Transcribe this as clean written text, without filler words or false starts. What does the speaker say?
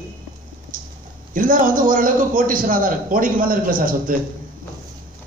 இருந்தாலும் வந்து ஓரளவுக்கு கோட்டீஸ்வரா தான் இருக்கு. கோடிக்கு மேலே இருக்குல்ல சார் சொத்து.